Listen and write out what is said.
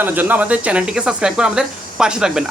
জানার জন্য আমাদের চ্যানেলটিকে সাবস্ক্রাইব করে আমাদের পাশে থাকবেন।